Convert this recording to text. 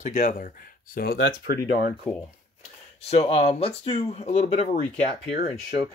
together. So that's pretty darn cool. So let's do a little bit of a recap here and show